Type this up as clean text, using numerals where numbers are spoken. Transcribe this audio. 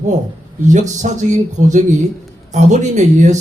이 역사적인 고정이 아버님에 의해서.